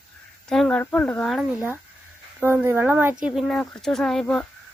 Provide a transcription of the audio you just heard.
ഇത്രയും കുഴപ്പമുണ്ട്, കാണുന്നില്ല. ഇപ്പോൾ വെള്ളം മാറ്റി പിന്നെ കുറച്ച് ദിവസം ആയപ്പോൾ.